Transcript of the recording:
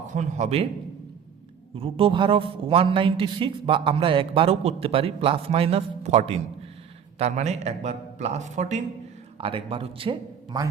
তখন হবে root over of 196, বা আমরা একবারও করতে পারি প্লাস মাইনাস 14, তার মানে একবার প্লাস 14 আর একবার হচ্ছে।